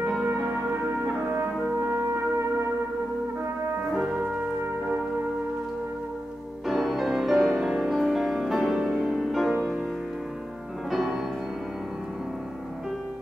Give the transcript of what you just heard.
(no speech)